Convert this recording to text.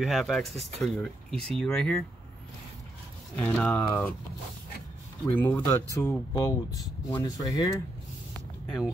You have access to your ECU right here, and remove the two bolts. One is right here and